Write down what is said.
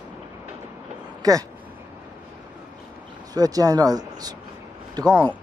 ကဲဆွဲကြမ်းတော့ဒီကောင်။